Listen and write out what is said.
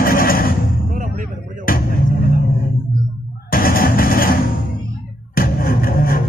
Program முடியும். முடிஞ்ச.